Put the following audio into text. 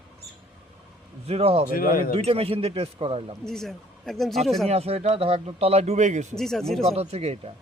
Zero হবে। আমি দুইটা মেশিন দিয়ে টেস্ট করাইলাম। জি স্যার, একদম জিরো স্যার। নিয়ে আসো, এটা দেখো একদম তলায় ডুবে গেছে। জি স্যার, জিরো। কথা হচ্ছে কি এটা।